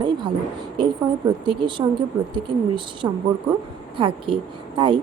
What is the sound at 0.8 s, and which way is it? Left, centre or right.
A woman's voice, centre.